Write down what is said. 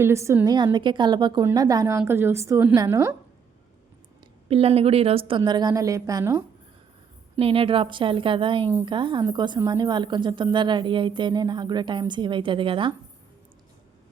పిలుస్తుంది, అందుకే కలపకుండా దాని వంక చూస్తూ ఉన్నాను. పిల్లల్ని కూడా ఈరోజు తొందరగానే లేపాను. నేనే డ్రాప్ చేయాలి కదా ఇంకా, అందుకోసమని వాళ్ళు కొంచెం తొందరగా రెడీ అయితేనే నాకు కూడా టైం సేవ్ అవుతుంది కదా.